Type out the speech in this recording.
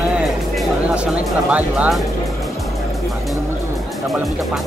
Fazendo um excelente trabalho lá, fazendo muito, trabalha muita parte.